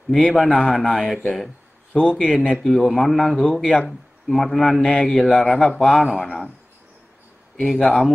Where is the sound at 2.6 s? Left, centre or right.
Centre.